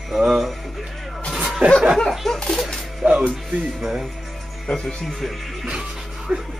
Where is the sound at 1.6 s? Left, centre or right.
Right.